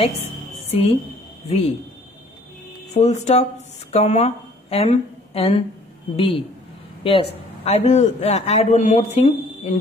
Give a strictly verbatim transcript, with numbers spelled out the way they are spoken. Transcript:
X C V, full stop, comma, M N B. Yes, I will uh, add one more thing in.